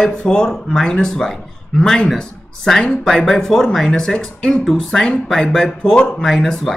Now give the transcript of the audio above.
Four minus y minus sine pi by four minus x into sine pi by four minus y.